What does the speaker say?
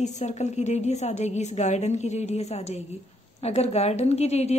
इस सर्कल की रेडियस आ जाएगी, इस गार्डन की रेडियस आ जाएगी। अगर गार्डन की रेडियस।